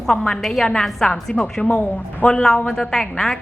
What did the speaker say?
ความมันได้ยาวนาน 36 ชั่วโมง คนเรามันจะแต่งหน้า